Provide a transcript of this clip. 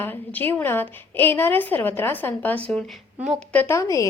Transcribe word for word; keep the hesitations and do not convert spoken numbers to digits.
जीवनात येणाऱ्या सर्व त्रासांपासून मुक्तता मिळेल.